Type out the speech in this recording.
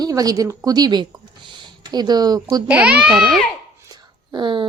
ಇವಾಗ ಇದನ್ನು ಕುದಿಬೇಕು. ಇದು ಕುದ್ದ ನಂತರ.